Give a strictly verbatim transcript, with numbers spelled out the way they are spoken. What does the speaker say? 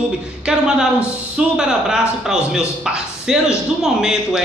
Quero mandar um super abraço para os meus parceiros do momento.